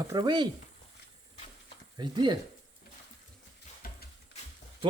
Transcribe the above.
Правий. Йди.